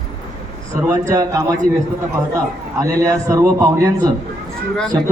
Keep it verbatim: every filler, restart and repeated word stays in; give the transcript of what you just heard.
सर्वांच्या कामाची व्यस्तता पाहता आलेल्या सर्व पाहुण्यांचं शब्द.